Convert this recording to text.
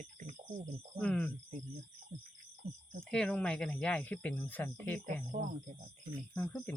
เป็นคู่เป็นคู่เต็มอยู่ เทลงใหม่กันนะยาย คือเป็นจั่งซั้น เทแป้ง คล้องแต่ว่าที่นี่ มันคือเป็น